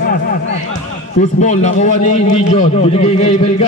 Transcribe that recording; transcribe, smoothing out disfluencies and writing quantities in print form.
Push ball, nakuha ni Legion. Binigay kay Belga.